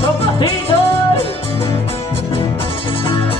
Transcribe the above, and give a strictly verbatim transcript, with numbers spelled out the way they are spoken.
Pasito.